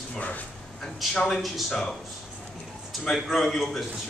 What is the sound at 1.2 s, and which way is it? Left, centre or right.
Speech, centre.